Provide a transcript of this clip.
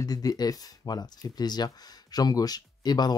LDDF, voilà, ça fait plaisir. Jambe gauche et bras droit.